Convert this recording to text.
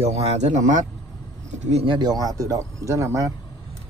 Điều hòa rất là mát quý vị nhé, điều hòa tự động rất là mát.